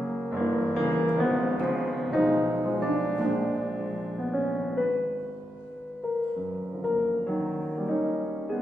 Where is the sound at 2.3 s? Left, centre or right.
Right.